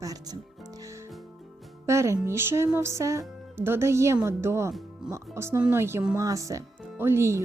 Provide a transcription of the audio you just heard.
перцем. Перемішуємо все, додаємо до основної маси олію.